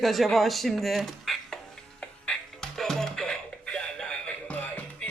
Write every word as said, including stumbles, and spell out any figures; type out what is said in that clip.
Acaba şimdi?